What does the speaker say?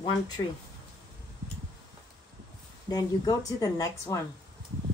1 3. Then you go to the next one.